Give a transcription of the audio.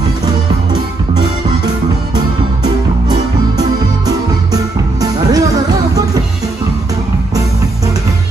Arriba, Guerrero, Pancho.